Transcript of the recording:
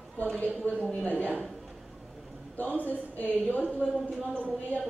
Cuando yo estuve con él allá. Entonces, yo estuve continuando con ella.